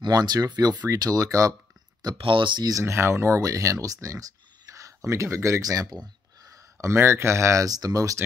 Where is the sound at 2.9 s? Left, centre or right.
Right.